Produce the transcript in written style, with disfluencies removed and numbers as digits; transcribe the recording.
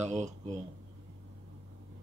Ojkon.